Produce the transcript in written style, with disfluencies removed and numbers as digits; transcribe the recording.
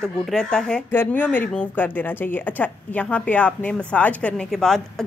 तो गुड रहता है, गर्मियों में रिमूव कर देना चाहिए। अच्छा, यहाँ पे आपने मसाज करने के बाद।